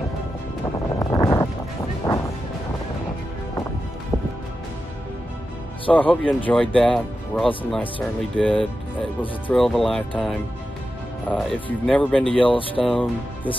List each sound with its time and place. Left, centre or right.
0.9 s music: centre
5.9 s speech: centre
12.4 s speech: left
12.8 s speech: centre